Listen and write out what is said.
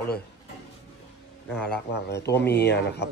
เลย น่ารักมากเลย ตัวเมียนะครับ